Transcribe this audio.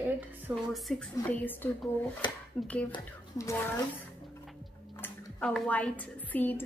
So 6 days to go gift was a white seed.